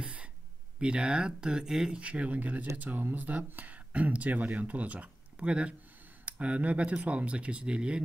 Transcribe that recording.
F 1-ə, DE 2-yə uyğun gələcək. Cavabımız da C variantı olacaq. Bu qədər. Növbəti sualımıza keçid eləyək.